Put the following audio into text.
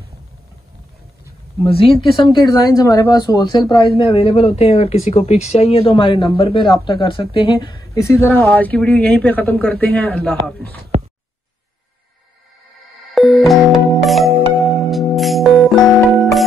मज़ीद किस्म के डिज़ाइन हमारे पास होलसेल प्राइस में अवेलेबल होते हैं। अगर किसी को पिक्स चाहिए तो हमारे नंबर पर राब्ता कर सकते हैं। इसी तरह आज की वीडियो यहीं पे ख़त्म करते हैं। अल्लाह हाफिज़।